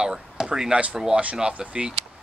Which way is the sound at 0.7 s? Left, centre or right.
Right.